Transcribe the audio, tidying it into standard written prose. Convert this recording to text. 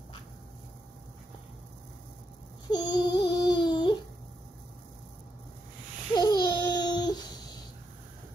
He.